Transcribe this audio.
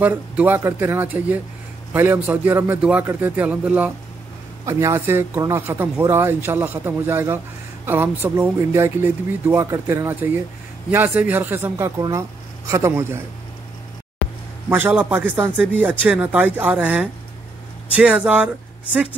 पर दुआ करते रहना चाहिए। पहले हम सऊदी अरब में दुआ करते थे, अल्हम्दुलिल्लाह अब यहाँ से कोरोना ख़त्म हो रहा है, इंशाअल्लाह ख़त्म हो जाएगा। अब हम सब लोगों को इंडिया के लिए भी दुआ करते रहना चाहिए, यहाँ से भी हर किस्म का कोरोना ख़त्म हो जाए। माशाअल्लाह पाकिस्तान से भी अच्छे नताइज आ रहे हैं। 6000।